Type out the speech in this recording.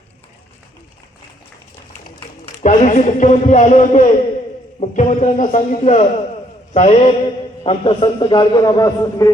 त्या दिवशी मुख्यमंत्री आले होते. मुख्यमंत्र्यांना सांगितलं, साहेब, आमचा संत गाडगे बाबा सूतगिरणी.